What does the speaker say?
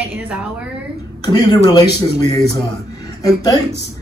Is our Community Relations Liaison. And thanks.